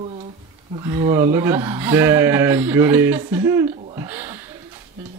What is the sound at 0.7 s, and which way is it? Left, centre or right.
Speech, centre.